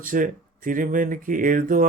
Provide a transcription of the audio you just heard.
തിരുമേനിക്ക് എഴുതുവാൻ.